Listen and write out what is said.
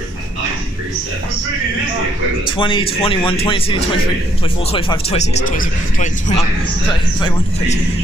93 steps. 20, 21, 22, 23, 24, 25, 26, 27, 28, 29, 30, 31, 32.